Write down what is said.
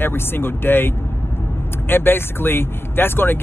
Every single day. And basically, that's going to